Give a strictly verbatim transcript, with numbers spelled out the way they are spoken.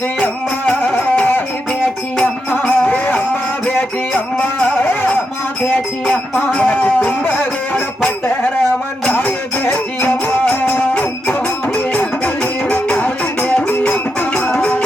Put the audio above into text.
அம்மா. பேச்சி அம்மா. ஏ அம்மா பேச்சி அம்மா. அம்மா பேச்சி அம்மா. உனக்கு கும்பகோணப்பட்ட ராமன் தாயே பேச்சி அம்மா. பேச்சி அம்மா.